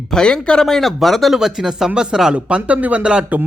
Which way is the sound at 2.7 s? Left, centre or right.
Right.